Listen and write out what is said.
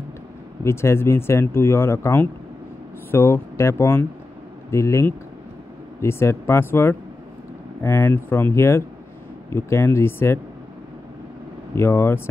which has been sent to your account. So tap on the link, reset password, and from here you can reset your.